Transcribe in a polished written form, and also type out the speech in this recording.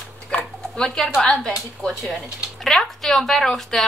Voit kertoa MP:n sit, kun oot syönyt. Reaktion perusteella.